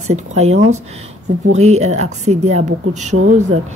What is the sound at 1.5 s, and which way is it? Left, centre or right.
A woman's voice, right.